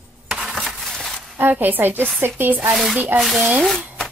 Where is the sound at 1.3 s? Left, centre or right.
Right.